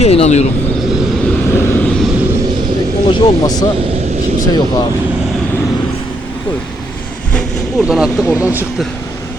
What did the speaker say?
İnanıyorum. Teknoloji olmasa kimse yok abi. Buyur. Buradan attık, oradan çıktı.